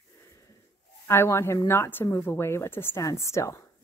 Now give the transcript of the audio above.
I want him not to move away, but to stand still.